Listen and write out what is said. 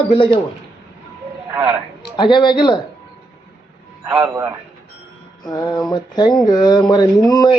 Bill ಆಗ್ಯಾವ. ಹಾಂ. ಆಗ್ಯಾವ, ಆಗಿಲ್ಲ? ಹೌದು. ಮತ್ತೆ ಹೆಂಗೆ ಮರೆ ನಿನ್ನ?